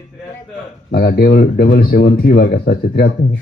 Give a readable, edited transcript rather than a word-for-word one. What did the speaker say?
बघा, 773 बरं का, 773.